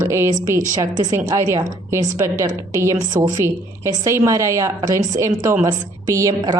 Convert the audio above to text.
ASP Shakti Singh Arya, inspector TM Sufi, SIമാരായ rinse M Thomas, PM.